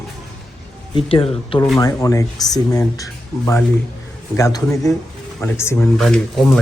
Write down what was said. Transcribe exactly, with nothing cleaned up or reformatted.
ইটের তুলনায় অনেক সিমেন্ট বালি গাঁথুনিতে অনেক সিমেন্ট বালি কম লাগে।